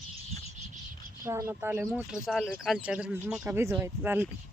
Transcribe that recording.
रानात आलोय, मोटर चालू आहे. कालच्या धरून मका भिजवायचं चाललंय.